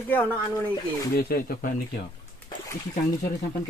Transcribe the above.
Iki ana anune iki. Nggih, saya coba niki yo. Iki Kang nisore sampean.